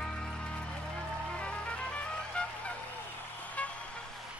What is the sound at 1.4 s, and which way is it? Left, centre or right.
Music, centre.